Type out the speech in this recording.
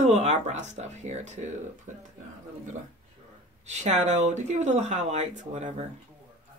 A little eyebrow stuff here too. Put a little bit of shadow to give it a little highlights or whatever.